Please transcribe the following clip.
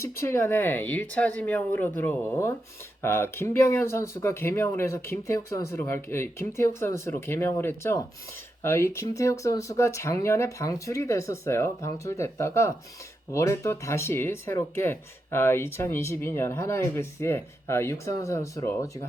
17년에 1차 지명으로 들어온 김병현 선수가 개명을 해서 김태욱 선수로 개명을 했죠. 이 김태욱 선수가 작년에 방출이 됐었어요. 방출됐다가 올해 또 다시 새롭게 2022년 한화이글스의 육성 선수로 지금.